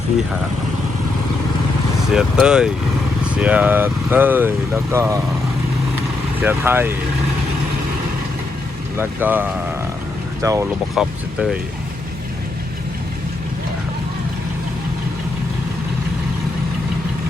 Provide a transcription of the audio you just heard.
สี่ห้า เสี่ยเต้ย เสี่ยเต้ย แล้วก็ เสี่ยไทย แล้วก็ เจ้าโรบอคอปเสี่ยเต้ย นะครับ